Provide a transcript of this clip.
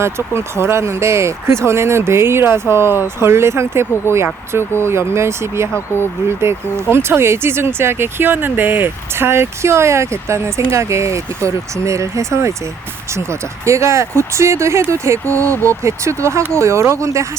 조금 덜 하는데 그 전에는 매일 와서 벌레 상태 보고 약 주고 옆면 시비하고 물 대고 엄청 애지중지하게 키웠는데 잘 키워야겠다는 생각에 이거를 구매를 해서 이제 준 거죠. 얘가 고추에도 해도 되고 뭐 배추도 하고 여러 군데.